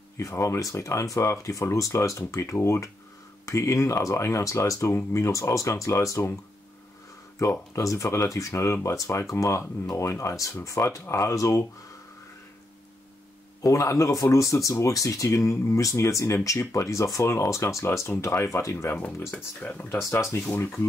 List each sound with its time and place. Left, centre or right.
0.2 s speech: left
7.3 s speech: left
13.6 s speech: left
18.9 s speech: left
20.1 s speech: left